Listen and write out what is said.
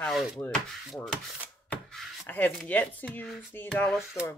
How it would work. I have yet to use the dollar store.